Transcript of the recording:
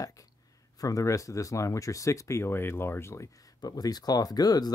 From the rest of this line, which are 6 POA largely. But with these cloth goods,